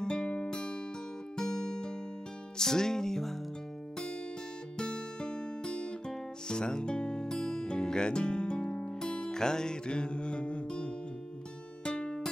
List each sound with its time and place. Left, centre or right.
0.0 s music: left
4.7 s music: left